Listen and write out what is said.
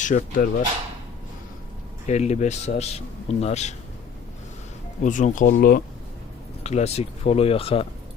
Tişörtler var. 55 sar bunlar. Uzun kollu klasik polo yaka.